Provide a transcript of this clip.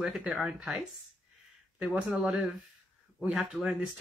Work at their own pace. There wasn't a lot of, well, you have to learn this.